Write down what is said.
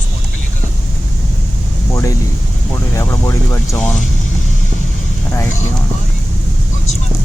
બોડેલી, બોડેલી, આપણે બોડેલી બાજુ જવાનું છે. રાઈટ લેવાનું.